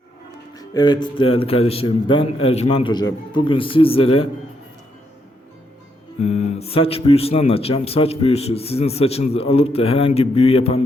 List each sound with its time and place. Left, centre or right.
0.5 s speech: centre
6.1 s speech: left